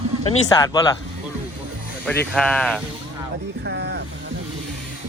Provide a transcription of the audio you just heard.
มันมีศาสตร์บ่ล่ะ สวัสดีค่ะ สวัสดีค่ะ